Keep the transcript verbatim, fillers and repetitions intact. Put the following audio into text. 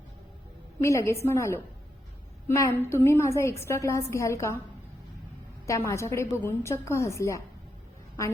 मी लगेच म्हणालो, "मॅम, तुम्ही माझा एक्स्ट्रा क्लास घ्याल का?" त्या माझ्याकडे बघून चक्क हसल्या. आणि.